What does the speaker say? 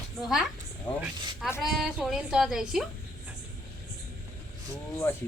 ડોહા, આપણે સોડીને તો જઈશું. તું આ.